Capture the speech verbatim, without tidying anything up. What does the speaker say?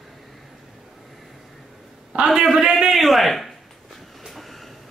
I'm there for them anyway.